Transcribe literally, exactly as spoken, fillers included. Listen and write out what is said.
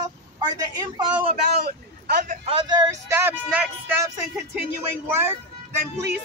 Or the info about other, other steps, next steps, and continuing work, then please.